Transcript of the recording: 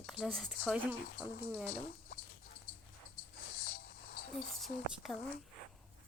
Klozet koydum onu bilmiyorum. Neyse, şimdi çıkalım.